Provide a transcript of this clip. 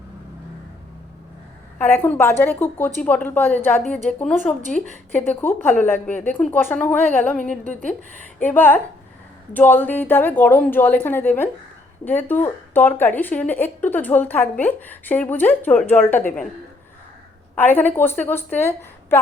আর এখন বাজারে খুব কচি পটল পাওয়া যায়, যা দিয়ে যে কোনো সবজি খেতে খুব ভালো লাগবে। দেখুন কষানো হয়ে গেল মিনিট 2-3। এবার জল দিয়ে দিতে হবে, গরম জল এখানে দেবেন, যেহেতু তরকারি সেই জন্য একটু তো ঝোল থাকবে, সেই বুঝে জলটা দেবেন। আর এখানে কষতে কষতে প্রায়